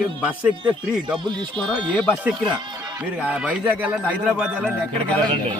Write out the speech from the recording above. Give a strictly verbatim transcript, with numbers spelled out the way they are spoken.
Bus ఎక్కితే free, డబ్బులు తీసుకోరు. ఏ బస్సు ఎక్కినా మీరు ఆ వైజాగ్ వెళ్ళండి, హైదరాబాద్ వెళ్ళండి, ఎక్కడికి వెళ్ళండి.